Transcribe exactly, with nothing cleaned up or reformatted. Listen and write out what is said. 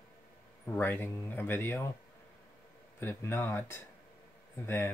writing a video. But if not, then